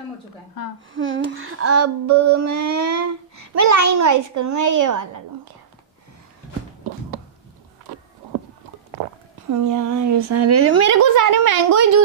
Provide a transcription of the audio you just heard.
हो चुका है। हाँ। अब मैं लाइन वाइज करूँ, मैं ये वाला लूँगी। यार ये सारे मेरे को सारे मैंगो ही जूस।